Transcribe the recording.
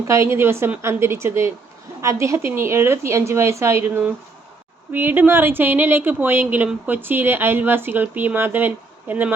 കഴിഞ്ഞ ദിവസം അന്തരിച്ചത്. അദ്ദേഹത്തിന് 75 വയസ്സായിരുന്നു. വീട് മാറി ചൈനയിലേക്ക് പോയെങ്കിലും കൊച്ചിയിലെ അയൽവാസികൾ പി. മാധവൻ എന്ന.